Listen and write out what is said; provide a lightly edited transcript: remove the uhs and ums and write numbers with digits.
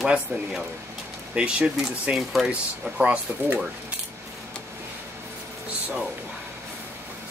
Less than the other. They should be the same price across the board. So,